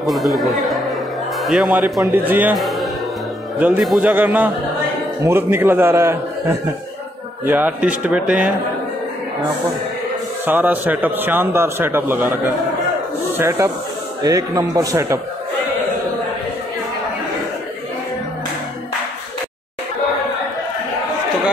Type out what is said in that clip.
बिल्कुल बिल्कुल। ये हमारे पंडित जी हैं, जल्दी पूजा करना, मुहूर्त निकला जा रहा है। ये आर्टिस्ट बैठे हैं यहाँ पर, सारा सेटअप शानदार सेटअप लगा रखा है, सेटअप एक नंबर सेटअप। तो।